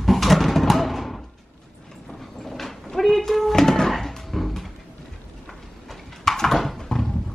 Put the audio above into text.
What are you doing with that?